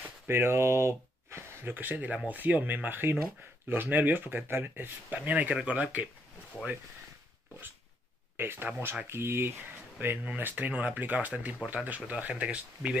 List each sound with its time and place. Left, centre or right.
0.3 s speech: right
1.7 s speech: right
8.4 s speech: right
9.9 s speech: right